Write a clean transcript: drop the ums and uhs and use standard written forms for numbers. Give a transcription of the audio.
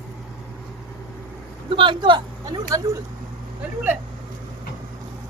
இங்க வா, இங்க வா. தள்ளி விடு, தள்ளி விடு, தள்ளி விடு.